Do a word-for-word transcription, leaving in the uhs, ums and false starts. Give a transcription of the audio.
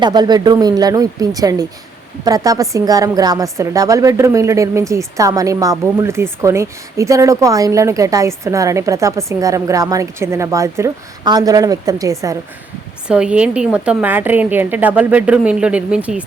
Double bedroom ఇండ్లను ఇప్పించండి. ప్రతాప సింగారం గ్రామస్తులు డబల్ బెడ్రూమ్ ఇండ్లు నిర్మించి ఇస్తామని మా భూములు తీసుకొని ఇతరులకు ఆ ఇండ్లను కేటాయిస్తున్నారని ప్రతాప సింగారం గ్రామానికి చెందిన బాధితులు ఆందోళన వ్యక్తం చేశారు. సో ఏంటి మొత్తం మ్యాటర్ ఏంటి అంటే, డబల్ బెడ్రూమ్ ఇండ్లు నిర్మించి.